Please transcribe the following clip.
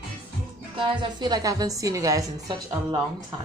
Guys, I feel like I haven't seen you guys in such a long time.